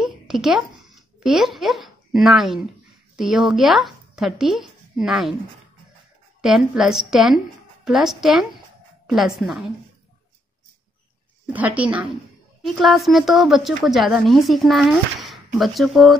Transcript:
ठीक है, फिर 9, तो ये हो गया 39। 10 plus 10 plus 10 plus 9, 39। ये क्लास में तो बच्चों को ज़्यादा नहीं सीखना है, बच्चों को।